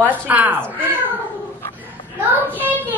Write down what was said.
Watching this video. No kicking.